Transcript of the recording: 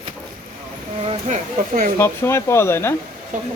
হ্যাঁ, সবসময়। সব সময় পাওয়া যায় না? সবসময়।